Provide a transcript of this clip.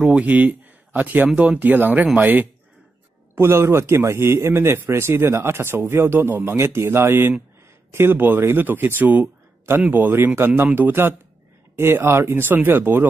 Ru hi a thiam dawn tih a lang reng mai. Pu Lalruatkima hi mnf President ah a tha chho viau dawn awm mang e tih laiin thil bawl rei lutuk hi chu kan bawl rim kan nam duh tlat. AR insawn vel boruak.